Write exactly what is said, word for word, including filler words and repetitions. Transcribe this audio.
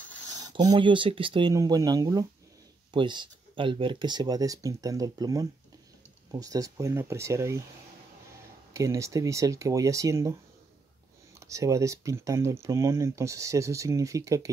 ¿Cómo yo sé que estoy en un buen ángulo? Pues al ver que se va despintando el plumón. Ustedes pueden apreciar ahí que en este bisel que voy haciendo se va despintando el plumón. Entonces eso significa que